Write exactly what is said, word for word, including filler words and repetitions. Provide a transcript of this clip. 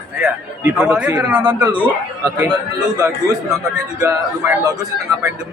Iya. Di produksi ini. Awalnya karena nonton Teluh, Oke. nonton Teluh bagus, penontonnya juga lumayan bagus di tengah pandemi.